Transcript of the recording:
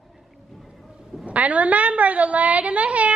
And remember, the leg and the hand.